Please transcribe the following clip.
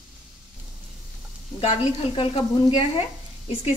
Garlic हल्का हल्का भुन गया है। इसके